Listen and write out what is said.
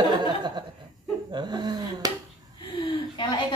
Keleke.